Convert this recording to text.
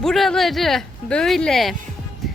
Buraları böyle.